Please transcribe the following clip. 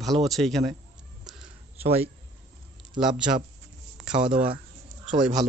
ভালো আছে এখানে। সবাই লাভঝাপ, খাওয়া দাওয়া সবাই ভালো।